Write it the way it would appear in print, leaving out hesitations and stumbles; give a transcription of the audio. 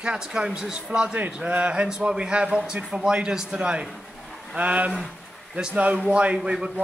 Catacombs is flooded, hence why we have opted for waders today. There's no way we would